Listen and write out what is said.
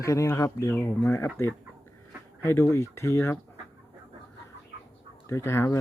แค่นี้นะครับ เดี๋ยวผมมาอัปเดต ให้ดูอีกทีครับ เดี๋ยวจะหาเว